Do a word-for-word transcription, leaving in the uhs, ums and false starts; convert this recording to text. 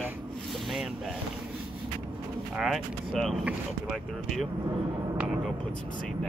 The man bag. All right, so hope you like the review. I'm gonna go put some seed down.